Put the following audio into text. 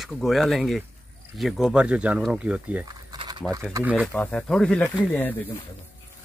गोया लेंगे, ये गोबर जो जानवरों की होती है, माचिस भी मेरे पास है। थोड़ी सी लकड़ी ले आए बेगम साहब।